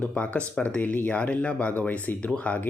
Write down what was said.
ಪಾಕಸ್ಪರ್ಧೆಯಲ್ಲಿ ಯಾರೆಲ್ಲ ಭಾಗವಹಿಸಿದ್ರು ಹಾಗೆ.